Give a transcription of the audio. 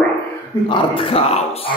Артхаус.